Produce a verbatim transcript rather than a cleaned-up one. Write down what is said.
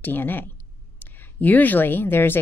D N A. Usually, there's a